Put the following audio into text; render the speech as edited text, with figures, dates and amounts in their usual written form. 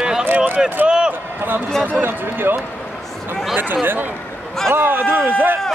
형님 먼저 했죠? 하나, 둘, 셋, 소리 한번 지를게요. 됐죠, 이제? 하나, 둘, 셋!